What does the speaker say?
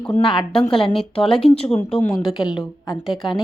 నీకున్న అడ్డంకులన్నీ తొలగించుకుంటూ ముందుకెళ్ళు. అంతేకాని.